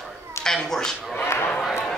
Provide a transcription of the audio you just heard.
and worship.